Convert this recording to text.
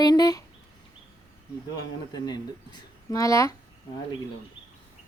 ഉണ്ട്. ഇതും അങ്ങനെ തന്നെ ഉണ്ട്. 4 4 കിലോ ഉണ്ട്.